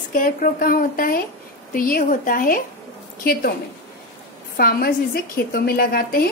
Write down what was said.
Scarecrow कहाँ होता है? तो ये होता है खेतों में। फार्मर्स इसे खेतों में लगाते हैं।